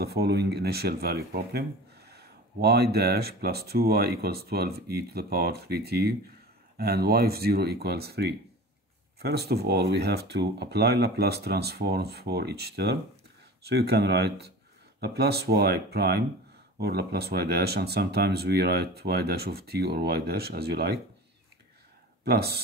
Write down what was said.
The following initial value problem: y dash plus 2y equals 12e to the power 3t and y of 0 equals 3. First of all, we have to apply Laplace transform for each term. So you can write Laplace y prime or Laplace y dash, and sometimes we write y dash of t or y dash as you like, plus.